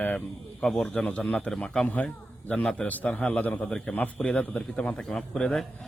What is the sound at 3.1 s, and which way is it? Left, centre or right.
Speech, centre.